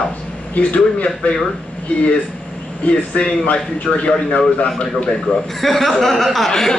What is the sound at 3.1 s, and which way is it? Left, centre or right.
Speech, left.